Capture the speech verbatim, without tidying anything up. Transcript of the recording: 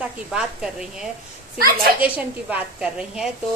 की बात कर रही हैं, सिविलाइजेशन की बात कर रही हैं, तो।